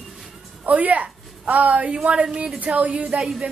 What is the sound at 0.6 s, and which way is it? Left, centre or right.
A woman's voice, right.